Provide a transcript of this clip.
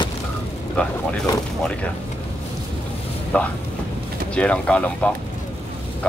来，换你落，换你起来。来，一个人加两包。